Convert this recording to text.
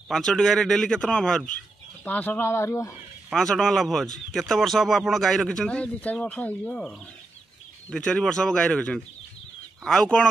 5ଟି ଗାଈରେ daily କେତେ ଟଙ୍କା ବାହାରୁଛି? 500 ଟଙ୍କା ବାହାରିବ। 500 ଟଙ୍କା ଲାଭ ଅଛି। କେତେ ବର୍ଷ ହେବ ଆପଣ ଗାଈ ରଖିଛନ୍ତି? 2-4 ବର୍ଷ ହେଇଯିବ। 2-4 ବର୍ଷ ହେବ ଗାଈ ରଖିଛନ୍ତି। ଆଉ କ'ଣ?